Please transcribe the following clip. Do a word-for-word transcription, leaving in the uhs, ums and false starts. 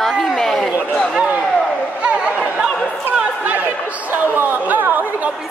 He mad. No response. I get to show up. Oh, he gonna be.